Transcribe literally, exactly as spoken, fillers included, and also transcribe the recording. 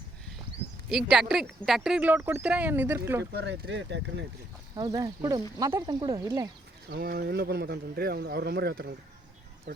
ಈಗ ಟ್ಯಾಕ್ಟ್ರಿಗೆ ಟ್ಯಾಕ್ಟ್ರಿಗೆ ಲೋಡ್ ಕೊಡ್ತೀರಾ ಏನು ಇದ್ರಕ್ಕೆ ಲೋಡ್? ಟಿಪ್ಪರ್ ಐತ್ರಿ, ಟ್ಯಾಕ್ಟ್ರಿನ ಐತ್ರಿ. ಹೌದಾ? ಕೊಡು, ಮಾತಾಡ್ತಾನೆ ಕೊಡು ಇಲ್ಲೇ. ಅವ ಇನ್ನೊಬ್ಬನ ಮಾತಾಡ್ತಾನೆ ರೀ, ಅವ್ನು ಅವ್ರ ನಂಬರ್ ಹೇಳ್ತಾರೆ ನೋಡ್ರಿ.